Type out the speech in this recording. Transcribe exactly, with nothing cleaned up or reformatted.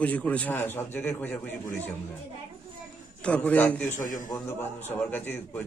খোঁজি করেছে? হ্যাঁ, সব জায়গায় খোঁজাখুঁজি করেছি আমরা। তারপরে? আত্মীয় স্বজন, বন্ধু বান্ধব সবার কাছে।